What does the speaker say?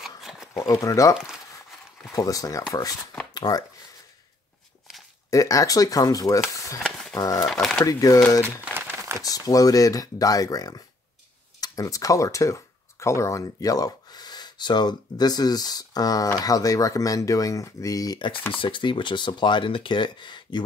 We'll open it up. We'll pull this thing out first. All right. It actually comes with a pretty good exploded diagram. And it's color too. Color on yellow. So this is how they recommend doing the XT60, which is supplied in the kit. You